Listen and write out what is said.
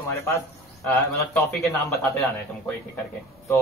तुम्हारे पास मतलब टॉफी के नाम बताते जाना है तुमको एक एक करके। तो।